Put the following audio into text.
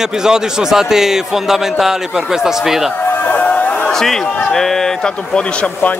Episodi sono stati fondamentali per questa sfida. Sì, intanto un po' di champagne.